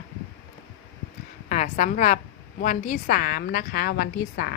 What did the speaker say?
สำหรับวันที่ 3 นะคะ วันที่